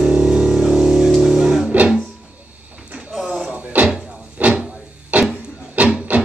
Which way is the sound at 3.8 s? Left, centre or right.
Right.